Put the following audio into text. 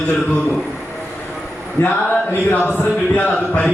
സംബന്ധിച്ചിടത്തോളം എനിക്കൊരു അവസരം കിട്ടിയാൽ അത്.